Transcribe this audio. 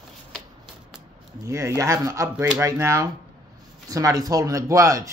Yeah, you're having an upgrade right now. Somebody's holding a grudge.